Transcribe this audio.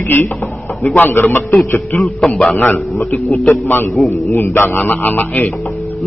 Iki niku angger metu jedul tembangan, mesti kutut manggung ngundang anak-anake.